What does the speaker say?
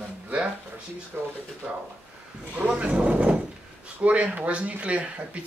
Для российского капитала. Кроме того, вскоре возникли аппетиты.